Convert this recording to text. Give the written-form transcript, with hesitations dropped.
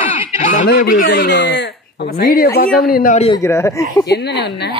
தலை எப்படி வைக்கணும்? வீடியோ பார்க்காம நீ என்ன ஆடியோ வைக்கிற? என்ன?